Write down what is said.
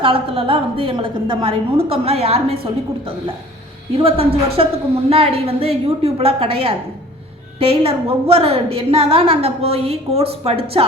காலத்துலலாம் வந்து எங்களுக்கு இந்த மாதிரி நுணுக்கம்லாம் யாருமே சொல்லி கொடுத்ததில்ல. 25 வருஷத்துக்கு முன்னாடி வந்து யூடியூப்லாம் கிடையாது. டெய்லர் ஒவ்வொரு என்ன தான் நாங்கள் போய் கோர்ஸ்.